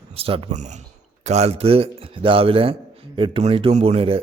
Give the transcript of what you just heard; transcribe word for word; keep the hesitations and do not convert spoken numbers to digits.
Start பண்ணுவோம். കാലത്ത് രാവിലെ എട്ട് മണി ടു ഒമ്പത് മണി വരെ.